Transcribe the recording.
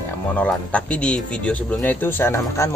Ya, Monolan. Tapi di video sebelumnya itu saya namakan